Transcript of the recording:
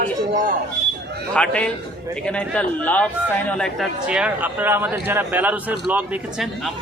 হাটে এখানে একটা লাভ সাইনওয়ালা একটা চেয়ার। আপনারা আমাদের যারা বেলারুসের ব্লগ দেখেছেন,